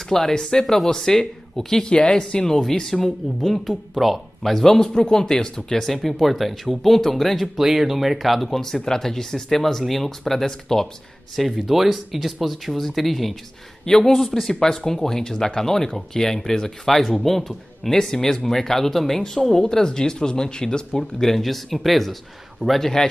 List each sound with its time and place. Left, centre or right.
0.4 s speech: left
2.1 s speech: left
2.8 s speech: centre
3.5 s speech: centre
4.7 s speech: centre
6.0 s speech: centre
7.5 s speech: centre
8.8 s speech: centre
11.5 s speech: centre
16.8 s speech: centre; by 20.8 s left
20.9 s speech: centre
21.4 s speech: centre
22.8 s speech: centre